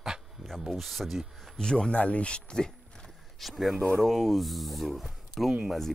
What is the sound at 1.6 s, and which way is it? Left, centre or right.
Speech, centre.